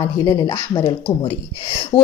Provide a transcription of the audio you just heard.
الهلال الأحمر القمري.